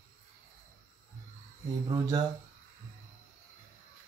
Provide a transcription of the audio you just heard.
Ibruja.